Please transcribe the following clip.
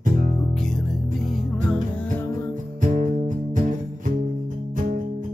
Who can it be?